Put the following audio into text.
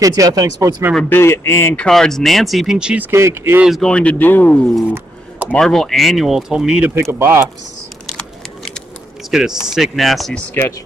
KT Authentic Sports Memorabilia and Cards. Nancy Pink Cheesecake is going to do Marvel Annual. Told me to pick a box. Let's get a sick, nasty sketch.